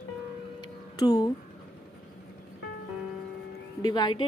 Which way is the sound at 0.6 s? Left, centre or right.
Centre.